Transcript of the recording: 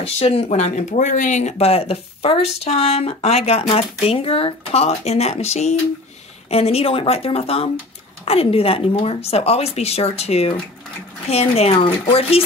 I shouldn't when I'm embroidering, but the first time I got my finger caught in that machine and the needle went right through my thumb, I didn't do that anymore. So always be sure to pin down or